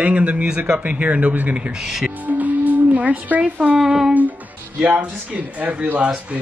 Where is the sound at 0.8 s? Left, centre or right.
Right.